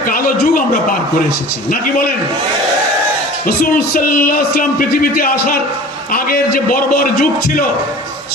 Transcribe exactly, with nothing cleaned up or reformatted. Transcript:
কালো যুগ আমরা পার করে এসেছি, নাকি বলেন? রসুল সাল্লাল্লাহু আলাইহি ওয়াসাল্লাম পৃথিবীতে আসার আগের যে বর্বর যুগ ছিল।